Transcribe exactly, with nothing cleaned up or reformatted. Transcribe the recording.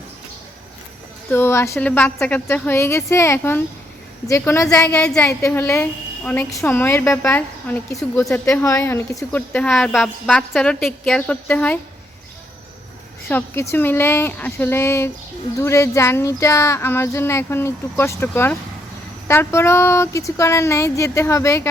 তো আসলে বাচ্চা কাচ্চা হয়ে গেছে, এখন যে কোনো জায়গায় যাইতে হলে অনেক সময়ের ব্যাপার, অনেক কিছু গোছাতে হয়, অনেক কিছু করতে হয়, আর বাচ্চারও টেক কেয়ার করতে হয়। সব কিছু মিলে আসলে দূরের জার্নিটা আমার জন্য এখন একটু কষ্টকর। তারপরও কিছু করার নেই, যেতে হবে।